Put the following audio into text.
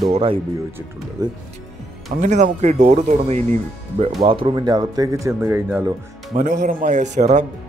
ഡോറായി ഉപയോഗിച്ചിട്ടുള്ളത്. അങ്ങനെ നമുക്ക് ഡോറ് തുറന്ന് ഇനി ബാത്റൂമിന്റെ അകത്തേക്ക് ചെന്ന് കഴിഞ്ഞാലോ മനോഹരമായ സെറ.